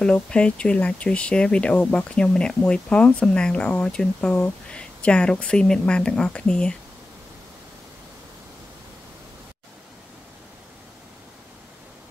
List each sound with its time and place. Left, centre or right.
0.0 s speech: centre